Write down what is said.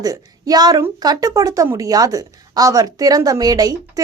யாரும் கட்டுப்படுத்த முடியாது. அவர் திறந்த மேடை.